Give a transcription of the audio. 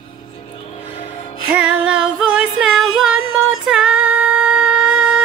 Hello, voicemail one more time.